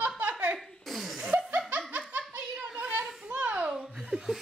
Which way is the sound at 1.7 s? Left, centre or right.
Right.